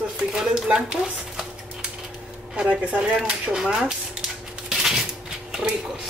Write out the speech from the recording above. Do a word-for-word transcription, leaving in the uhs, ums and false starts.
Los frijoles blancos para que salgan mucho más ricos.